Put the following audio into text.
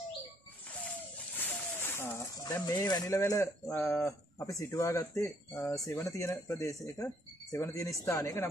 දැන් මේ වැනිලා වැල අපි සිටුවා ගත්තේ සෙවණ තියෙන ප්‍රදේශයක, සෙවණ තියෙන ස්ථානයක.